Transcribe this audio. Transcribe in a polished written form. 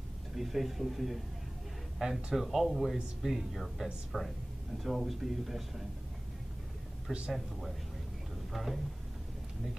To be faithful to you. And to always be your best friend. And to always be your best friend. Present the wedding ring to the bride. Nick.